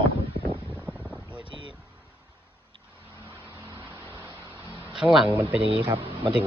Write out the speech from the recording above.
โดยที่ ข้างหลังมันเป็นอย่างนี้ครับมันถึง